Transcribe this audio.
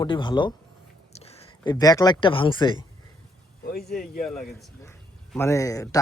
মোটামুটি ভালো। এই ব্যাকলাইটটা ভাঙছে, ওই যে ইয়া লাগেছিল, মানে।